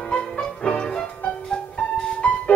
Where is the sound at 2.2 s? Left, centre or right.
Left.